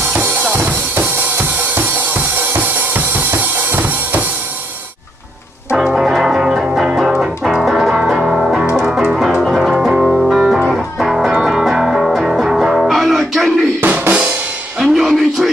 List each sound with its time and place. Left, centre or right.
0.0 s drum kit: right
5.9 s music: centre
13.8 s drum kit: right
14.8 s music: centre